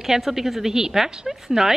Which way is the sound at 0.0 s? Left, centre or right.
Centre.